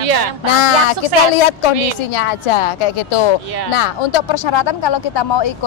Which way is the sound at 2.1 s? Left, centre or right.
Left.